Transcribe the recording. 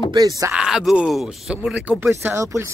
Recompensados, somos recompensados por el